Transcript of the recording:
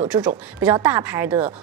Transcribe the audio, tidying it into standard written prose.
有这种比较大牌的。